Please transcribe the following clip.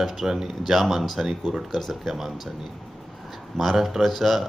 महाराष्ट्राने ज्या माणसाने, कोरटकरसारख्या माणसाने महाराष्ट्राच्या.